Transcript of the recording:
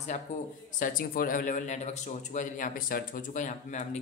से आपको searching for available network show हो चुका है। चलिए यहाँ पे सर्च हो चुका है। यहाँ पे मैं अपनी